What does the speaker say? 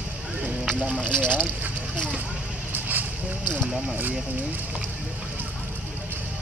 ខ្ញុំដោះម៉ាក់វាអត់ខ្ញុំដោះម៉ាក់វាឃើញ។